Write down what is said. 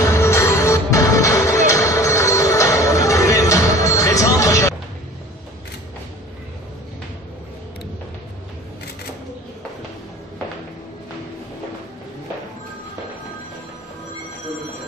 Ve Metehan Başar.